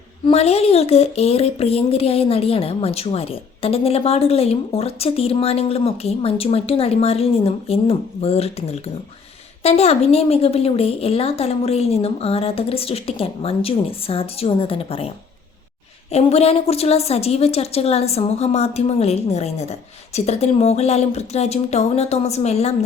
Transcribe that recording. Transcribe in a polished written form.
മലയാളികൾക്ക് ഏറെ പ്രിയങ്കരിയായ നടിയാണ് മഞ്ജു വാര്യർ. തന്റെ നിലപാടുകളിലും ഉറച്ച തീരുമാനങ്ങളുമൊക്കെ മഞ്ജു മറ്റു നടിമാരിൽ നിന്നും എന്നും വേറിട്ട് നിൽക്കുന്നു. തന്റെ അഭിനയ മികവിലൂടെ എല്ലാ തലമുറയിൽ നിന്നും ആരാധകരെ സൃഷ്ടിക്കാൻ മഞ്ജുവിന് സാധിച്ചുവെന്ന് തന്നെ പറയാം. എമ്പുരാനെക്കുറിച്ചുള്ള സജീവ ചർച്ചകളാണ് സമൂഹ മാധ്യമങ്ങളിൽ നിറയുന്നത്. ചിത്രത്തിൽ മോഹൻലാലും പൃഥ്വിരാജും ടോവിനോ തോമസും എല്ലാം.